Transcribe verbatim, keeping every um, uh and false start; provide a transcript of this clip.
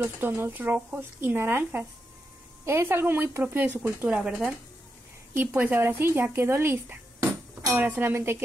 Los tonos rojos y naranjas. Es algo muy propio de su cultura, ¿verdad? Y pues ahora sí, ya quedó lista. Ahora solamente hay que